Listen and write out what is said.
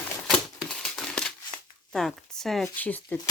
Так, це чистити.